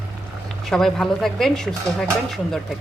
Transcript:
সবাই ভালো থাকবেন, সুস্থ থাকবেন, সুন্দর থাকবেন।